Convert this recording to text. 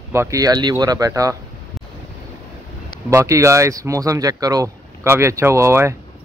बाकी अली वोरा बैठा। बाकी गाइस मौसम चेक करो, काफ़ी अच्छा हुआ हुआ है।